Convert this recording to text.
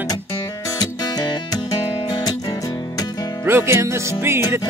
Broken the speed of